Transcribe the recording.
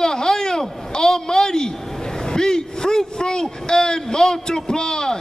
Elohim Almighty, be fruitful and multiply.